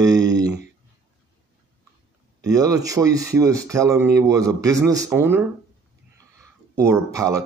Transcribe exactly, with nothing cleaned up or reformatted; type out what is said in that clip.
The other choice he was telling me was a business owner or a politician.